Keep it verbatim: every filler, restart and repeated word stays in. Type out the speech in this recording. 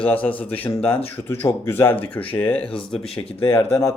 Ceza sahası dışından şutu çok güzeldi köşeye. Hızlı bir şekilde yerden attı.